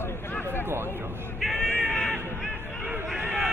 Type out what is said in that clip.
Go on, Josh.